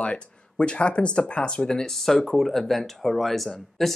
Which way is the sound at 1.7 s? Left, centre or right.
Centre.